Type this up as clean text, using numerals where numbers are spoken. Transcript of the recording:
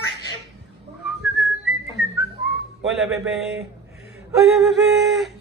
Hola, bebé. Hola, bebé.